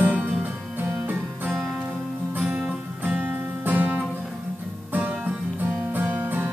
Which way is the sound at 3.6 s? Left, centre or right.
Right.